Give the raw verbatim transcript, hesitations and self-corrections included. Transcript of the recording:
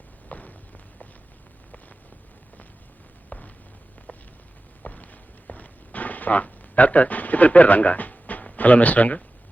Doctor, ఇతని పేరు Ranga. Hello mister Ranga.